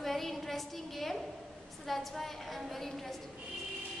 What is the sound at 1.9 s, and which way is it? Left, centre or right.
A woman's voice, centre.